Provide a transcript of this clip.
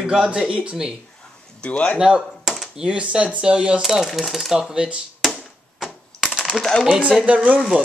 You got to eat me. Do I? No, you said so yourself, Mr. Stokovich. But I It's in the rule book.